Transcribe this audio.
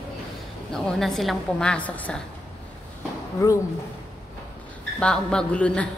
Nauna silang pumasok sa room. Baong magulo na.